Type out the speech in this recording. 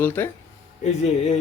বলতে? এই যে।